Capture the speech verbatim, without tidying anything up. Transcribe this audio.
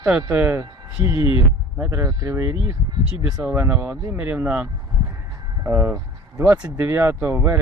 Та філії метро Кривий Ріг Чібіса Олена Володимирівна е, двадцять дев'ятого вересня.